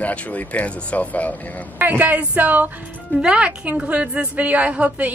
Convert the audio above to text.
Naturally pans itself out, you know. Alright guys, so that concludes this video. I hope that